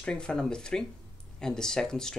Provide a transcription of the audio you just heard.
String fret number 3 and the second string.